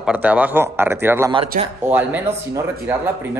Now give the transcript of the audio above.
Parte de abajo a retirar la marcha, o al menos si no retirarla, primero.